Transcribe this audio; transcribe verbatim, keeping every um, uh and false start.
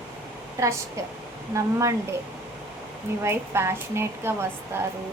Trust, నమ్మండి, మీ వైపు ప్యాషనేట్గా వస్తారు.